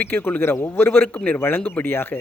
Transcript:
நம்பிக்கை கொள்கிற ஒவ்வொருவருக்கும் நீர் வழங்கும்படியாக.